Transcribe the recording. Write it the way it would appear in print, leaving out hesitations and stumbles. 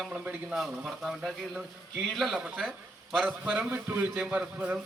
ശമ്പളം മേടിക്കുന്ന ആളാണ്. ഭർത്താവിന്റെ കീഴിലല്ല, പക്ഷെ പരസ്പരം വിട്ടുവീഴ്ചയും പരസ്പരം.